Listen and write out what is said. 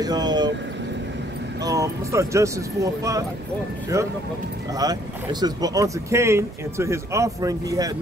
I'm gonna start Genesis 4 and 5. Yep. All right. It says, but unto Cain and to his offering he had